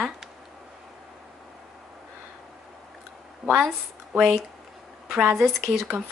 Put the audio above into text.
Once we press this key to confirm.